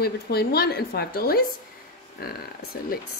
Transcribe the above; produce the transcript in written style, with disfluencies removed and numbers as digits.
Between $1 and $5. So let's